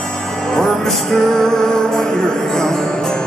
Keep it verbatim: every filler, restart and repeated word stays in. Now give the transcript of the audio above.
Or mister, when you're young.